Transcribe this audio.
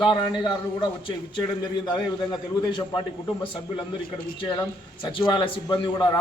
రాణి గారు కూడా విచ్చేయడం జరిగింది. అదేవిధంగా తెలుగుదేశం పార్టీ కుటుంబ సభ్యులందరూ ఇక్కడ విచ్చేయడం, సచివాలయ సిబ్బంది కూడా.